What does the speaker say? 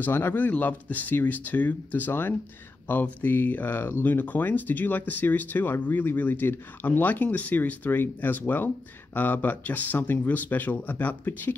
Design. I really loved the Series 2 design of the Lunar coins. Did you like the Series 2? I really, really did. I'm liking the Series 3 as well, but just something real special about